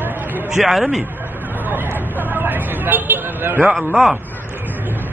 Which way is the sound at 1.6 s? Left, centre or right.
Right.